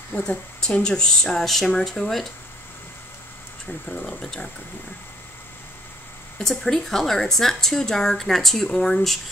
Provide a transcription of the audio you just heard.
With a tinge of shimmer to it. I'm trying to put it a little bit darker here. It's a pretty color. It's not too dark, not too orange.